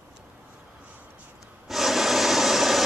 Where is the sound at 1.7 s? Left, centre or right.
Centre.